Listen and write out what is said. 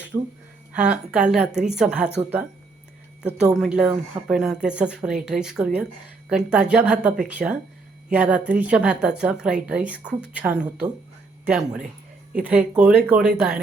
हा काल रात्रीचा भात होता, तर तो म्हटलं आपण त्याचाच फ्राईड राईस करूयात, कारण ताज्या भातापेक्षा या रात्रीच्या भाताचा फ्राईड राईस खूप छान होतो. त्यामुळे इथे कोवळे कोवळे दाणे.